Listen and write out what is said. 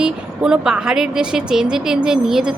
কোনো পাহাড়ের দেশে চেঞ্জে টেঞ্জে নিয়ে যেত।